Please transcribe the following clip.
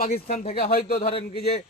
পাকিস্তান থেকে হয়তো ধরেন কি যে।